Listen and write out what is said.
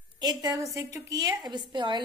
एक तरफ से सिक चुकी है। अब इस पे ऑयल।